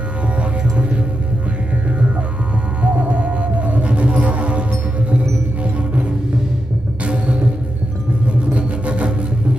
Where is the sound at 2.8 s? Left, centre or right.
Right.